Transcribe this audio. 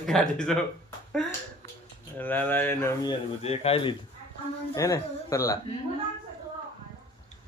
કાઢી જો લાલા એને અમિયાને બધું એ ખાઈ લીધું હે ને સરલા.